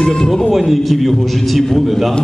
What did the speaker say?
Випробування, які в його житті були, да?